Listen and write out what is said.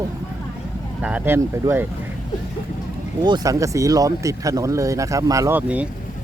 หนาแน่นไปด้วย โอ้สังกะสีล้อมติดถนนเลยนะครับ มารอบนี้